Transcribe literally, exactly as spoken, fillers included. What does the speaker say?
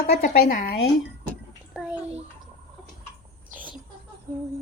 ก็จะไปไหน ไป